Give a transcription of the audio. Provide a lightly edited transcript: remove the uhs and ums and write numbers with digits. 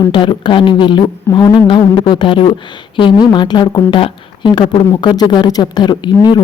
ఉంటారు. కానీ వీళ్ళు మౌనంగా ఉండిపోతారు, ఏమీ మాట్లాడకుండా. ఇంకప్పుడు ముఖర్జీ గారు చెప్తారు, ఇన్ని